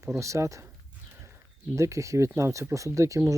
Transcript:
Поросят. Диких і в'єтнамців. Просто дикі можуть.